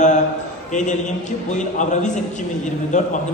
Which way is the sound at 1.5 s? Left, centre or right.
Left.